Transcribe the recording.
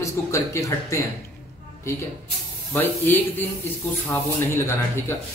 इसको करके हटते हैं, ठीक है भाई, एक दिन इसको साबुन नहीं लगाना, ठीक है।